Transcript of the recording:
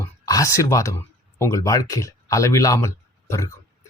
ஆசீர்வாதமும் உங்கள் வாழ்க்கையில் அளவில்லாமல் பெருகும்.